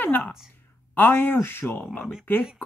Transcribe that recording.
Not. Are you sure, Mummy Pig?